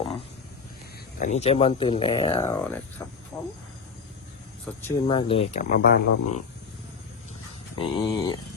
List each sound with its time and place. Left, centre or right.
1.2 s speech: left
4.8 s speech: centre; by 6.0 s left
6.1 s speech: left
7.8 s speech: centre